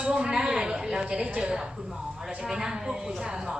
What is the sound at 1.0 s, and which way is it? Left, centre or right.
A woman's voice, right.